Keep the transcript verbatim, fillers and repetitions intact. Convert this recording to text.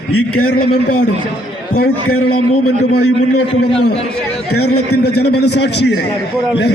ഈ കേരളമെമ്പാടും പ്രൗഡ് കേരള മൂവ്മെന്റുമായി മുന്നോട്ട് വന്ന് കേരളത്തിന്റെ ജനമനസാക്ഷിയെ.